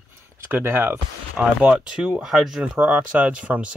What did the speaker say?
It's good to have. I bought two hydrogen peroxides from